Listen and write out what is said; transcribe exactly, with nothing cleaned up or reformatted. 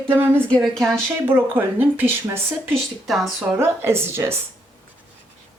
Beklememiz gereken şey brokolinin pişmesi. Piştikten sonra ezeceğiz.